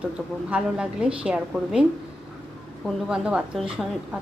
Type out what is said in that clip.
দেবো। ভালো লাগলে শেয়ার করবেন বন্ধুবান্ধব, আত্মীয়।